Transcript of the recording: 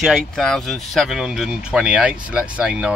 8,728, so let's say